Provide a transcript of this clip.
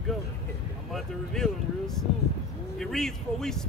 Go. I'm about to reveal them real soon. It reads, for we